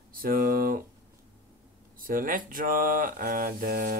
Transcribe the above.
So let's draw the